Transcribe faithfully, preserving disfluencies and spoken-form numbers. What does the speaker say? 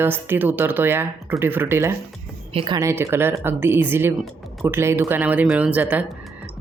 व्यवस्थित उतरतो या टुटी फ्रुटीला. हे खाण्याचे कलर अगदी इझिली कुठल्याही दुकानामध्ये मिळून जातात.